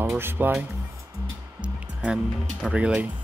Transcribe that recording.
Power supply and a relay.